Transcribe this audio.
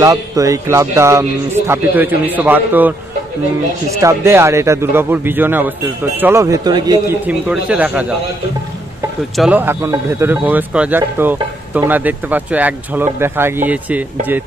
Club. তো এই ক্লাবটা স্থাপিত হয়েছে 1972 খ্রিস্টাব্দে, আর এটা দুর্গাপুর বিজনে অবস্থিত। তো চলো ভেতরে গিয়ে কি থিম করেছে দেখা যাক। তো চলো এখন ভেতরে প্রবেশ করা যাক। তো তোমরা দেখতে পাচ্ছ এক ঝলক দেখা গিয়েছে যে